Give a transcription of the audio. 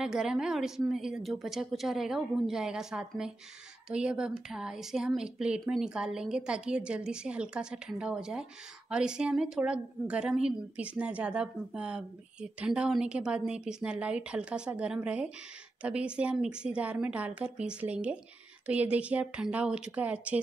गर्म है और इसमें जो बचा कुचा रहेगा वो भून जाएगा साथ में। तो ये अब हम इसे हम एक प्लेट में निकाल लेंगे ताकि ये जल्दी से हल्का सा ठंडा हो जाए। और इसे हमें थोड़ा गर्म ही पीसना है, ज़्यादा ठंडा होने के बाद नहीं पीसना है, लाइट हल्का सा गर्म रहे तभी इसे हम मिक्सी जार में डालकर पीस लेंगे। तो ये देखिए अब ठंडा हो चुका है अच्छे।